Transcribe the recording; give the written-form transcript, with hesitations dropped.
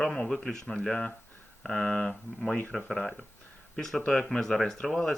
Промо виключно для моїх рефералів. Після того, як ми зареєструвалися,